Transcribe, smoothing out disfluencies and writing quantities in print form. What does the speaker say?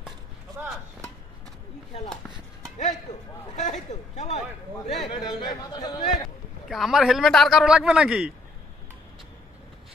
কি খেলা! এই তো, এই তো, সবাই। আমার হেলমেট আর কারো লাগবে নাকি?